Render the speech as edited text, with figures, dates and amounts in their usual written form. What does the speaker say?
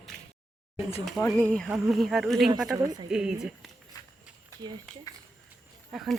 যে বনি, আমি আর ওই রিম্পাটা কই, এই যে এখন।